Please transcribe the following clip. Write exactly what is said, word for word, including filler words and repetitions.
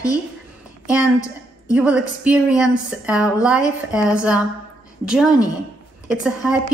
And you will experience uh, life as a journey. It's a happy.